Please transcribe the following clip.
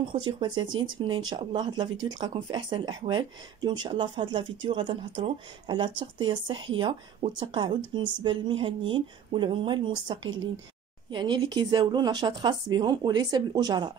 خوتي خواتاتي، نتمنى ان شاء الله هاد la vidéo تلقاكم في أحسن الأحوال. اليوم ان شاء الله في هاد la vidéo غادا نهضروا على التغطية الصحية والتقاعد بالنسبة للمهنيين والعمال المستقلين، يعني اللي كيزاولوا نشاط خاص بهم وليس بالاجراء.